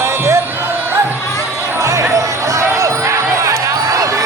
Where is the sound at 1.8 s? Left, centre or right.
Right.